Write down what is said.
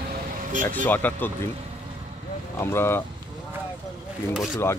178 দিন। আমরা 3 বছর আগে।